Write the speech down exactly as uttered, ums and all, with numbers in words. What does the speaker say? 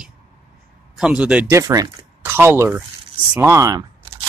Comes with a different color slime.